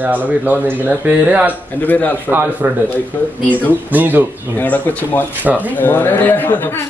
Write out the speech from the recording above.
ആളെ വീട്ടിൽ വന്നിരിക്കുന്ന പേര്? എന്റെ പേര് ആൽഫ്രഡ്. വൈഫ് നീതു. നീതു. ഞങ്ങളുടെ കൊച്ചുമോൻ. മോനെ.